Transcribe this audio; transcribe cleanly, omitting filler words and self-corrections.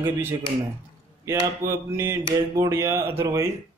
आगे पीछे करना है। ये आप अपनी डैशबोर्ड या अदरवाइज।